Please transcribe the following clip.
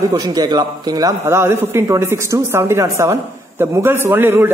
Question கேட்கலாம், ஓகேங்களா? அதாவது 1526 to 1707 the Mughals only ruled.